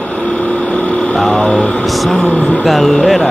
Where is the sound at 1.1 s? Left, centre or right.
Centre.